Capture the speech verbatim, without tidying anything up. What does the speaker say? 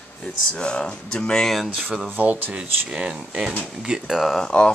its uh, demand for the voltage and, and get uh, off.